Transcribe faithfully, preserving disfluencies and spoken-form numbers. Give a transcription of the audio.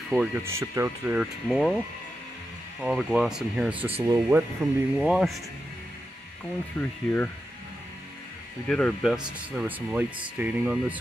Before it gets shipped out today or tomorrow. All the glass in here is just a little wet from being washed. Going through here, we did our best. There was some light staining on this.